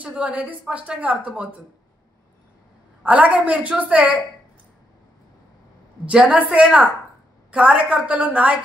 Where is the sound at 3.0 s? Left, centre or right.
Centre.